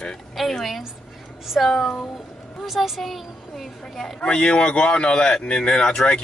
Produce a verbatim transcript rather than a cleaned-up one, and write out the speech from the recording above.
Anyways, so what was I saying? We forget. Well, you didn't want to go out and all that, and then, then I drag you.